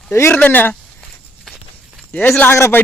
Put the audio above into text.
ఎయ్యరు దాన్ని వేసి లాగరా బయట.